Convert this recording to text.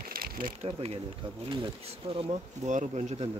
Nektar da geliyor tabi, onun da etkisi var ama bu arı önceden de